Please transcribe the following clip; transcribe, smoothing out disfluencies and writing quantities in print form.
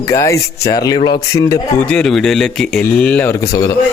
Guys, Charlie വ്ളോഗ്സിന്റെ പുതിയൊരു വീഡിയോയിലേക്ക് എല്ലാവർക്കും സ്വാഗതം.